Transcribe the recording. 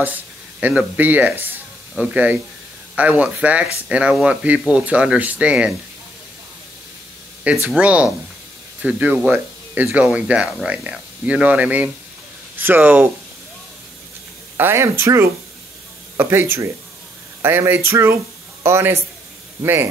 And the BS, okay? I want facts, and I want people to understand it's wrong to do what is going down right now. You know what I mean? So, I am true a patriot. I am a true, honest man.